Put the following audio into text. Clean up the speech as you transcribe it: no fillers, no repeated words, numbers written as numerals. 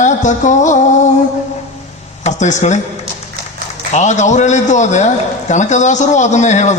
ಯಾತಕೋ. ಅರ್ಥೈಸ್ಕೊಳ್ಳಿ. ಆಗ ಅವ್ರು ಹೇಳಿದ್ದು ಅದೇ, ಕನಕದಾಸರು ಅದನ್ನೇ ಹೇಳೋದು.